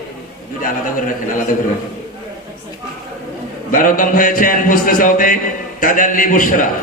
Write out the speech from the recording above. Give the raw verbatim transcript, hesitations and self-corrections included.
দুইটা আলাদা করে রাখেন, আলাদা করে রাখেন। বারোতম হয়েছেন ফুসতে সাউতে তাজাল্লি বুশরা।